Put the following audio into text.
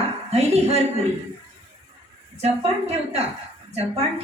हयली हर कुडी. जपान ठेवता, जपान.